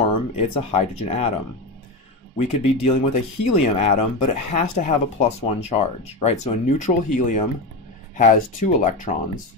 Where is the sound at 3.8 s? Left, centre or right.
Left.